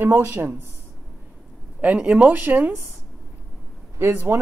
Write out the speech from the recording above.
Emotions. And emotions is one